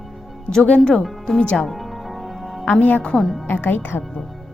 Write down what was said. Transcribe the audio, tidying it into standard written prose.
যোগেন্দ্র, তুমি যাও, আমি এখন একাই থাকব।